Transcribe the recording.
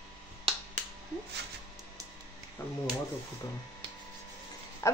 और मुँह तो फूटल।